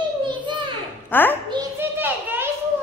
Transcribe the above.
हैं?